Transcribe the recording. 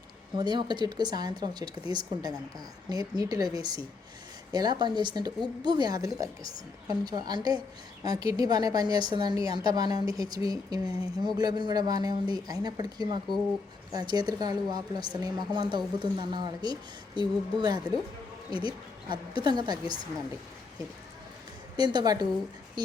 ఉదయం ఒక చిటుకు, సాయంత్రం ఒక చిటుకు తీసుకుంటే కనుక నీటిలో వేసి ఎలా పనిచేస్తుందంటే ఉబ్బు వ్యాధులు తగ్గిస్తుంది. కొంచెం అంటే కిడ్నీ బాగానే పనిచేస్తుందండి, అంతా బాగానే ఉంది, హిమోగ్లోబిన్ కూడా బాగానే ఉంది, అయినప్పటికీ మాకు చేతులు కాళ్ళు వాపులు వస్తున్నాయి, ముఖం అంతా ఉబ్బుతుంది అన్న వాళ్ళకి ఈ ఉబ్బు వ్యాధులు ఇది అద్భుతంగా తగ్గిస్తుందండి. ఇది దీంతోపాటు ఈ.